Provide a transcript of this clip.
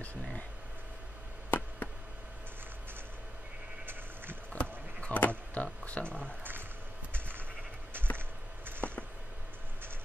ですね。なんか変わった草がある。